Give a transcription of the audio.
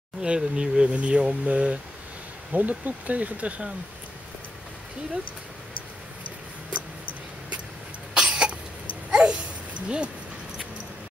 Een hele nieuwe manier om hondenpoep tegen te gaan. Zie je dat? Ja.